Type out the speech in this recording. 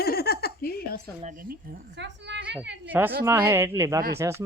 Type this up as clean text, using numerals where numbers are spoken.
કેવી અસર લાગે ને. ચશ્મા હે એટલે, બાકી ચશ્મા.